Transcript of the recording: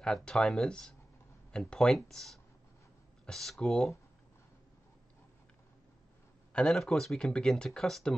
Add timers and points, a score, and then of course we can begin to customize.